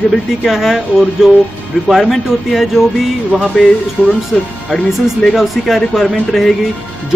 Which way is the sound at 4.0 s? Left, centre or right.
Right.